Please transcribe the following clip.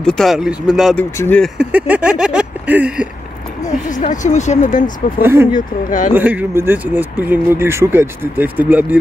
Dotarliśmy na dół, czy nie. No, to znaczy musimy będę z powrotem jutro rano. Także będziecie nas później mogli szukać tutaj w tym labiryncie.